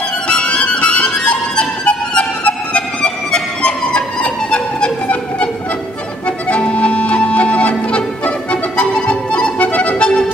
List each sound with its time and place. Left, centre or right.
0.3 s music: left
5.0 s a sound: left
6.2 s accordion: left
8.5 s music: left
9.6 s accordion: left